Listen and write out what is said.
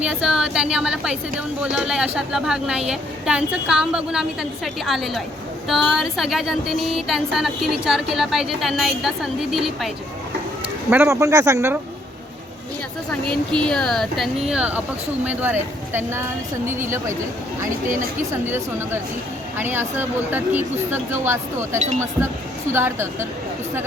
असं त्यांनी आम्हाला पैसे देऊन बोलवलं आहे अशातला भाग नाही आहे. त्यांचं काम बघून आम्ही त्यांच्यासाठी आलेलो आहे. तर सगळ्या जनतेने त्यांचा नक्की विचार केला पाहिजे, त्यांना एकदा संधी दिली पाहिजे. मॅडम, आपण काय सांगणार? मी असं सांगेन की त्यांनी अपक्ष उमेदवार आहेत, त्यांना संधी दिलं पाहिजे आणि ते नक्की संधीचं सोनं करतील. आणि असं बोलतात की पुस्तक जो वाचतो त्याचं मस्तक सुधारतं, तर पुस्तक.